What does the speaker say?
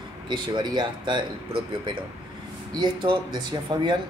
que llevaría hasta el propio Perón. Y esto, decía Fabián,